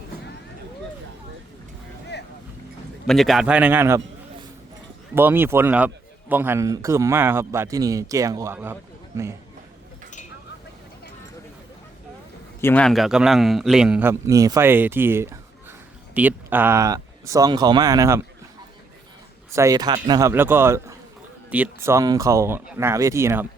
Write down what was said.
บรรยากาศภายในงานครับ บ่มีฝนแล้วครับบ่หันครึ้มมาครับ บาดที่นี่แจ้งออกแล้วครับ นี่ ทีมงานก็กำลังเร่งครับ นี่ไฟที่ติด ส่องเข้ามานะครับ ใส่ทัดนะครับ แล้วก็ติดส่องเข้าหน้าเวทีนะครับ